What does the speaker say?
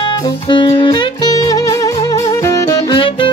(no speech)